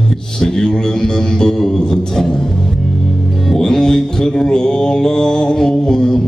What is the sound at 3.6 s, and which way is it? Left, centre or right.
Mantra, centre.